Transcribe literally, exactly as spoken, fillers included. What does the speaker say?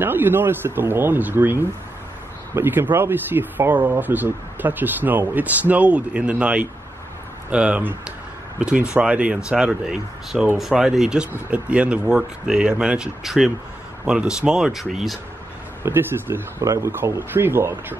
Now you notice that the lawn is green, but you can probably see far off there's a touch of snow. It snowed in the night um, between Friday and Saturday. So Friday, just at the end of work day, I managed to trim one of the smaller trees, but this is the what I would call the tree vlog tree.